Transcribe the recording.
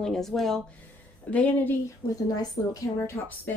As well. Vanity with a nice little countertop space.